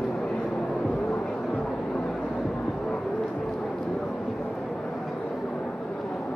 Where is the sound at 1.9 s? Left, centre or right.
Centre.